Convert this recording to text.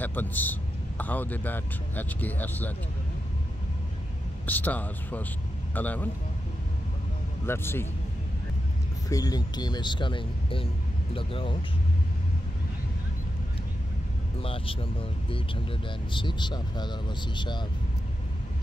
Happens, how they bat HKSZ Stars first 11. Let's see. Fielding team is coming in the ground. Match number 806 of Haider Abbasi Shah.